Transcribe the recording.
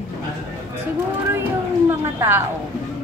Siguro yung mga tao.